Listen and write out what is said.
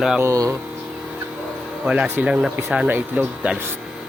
Wala silang napisa na itlog. Halos.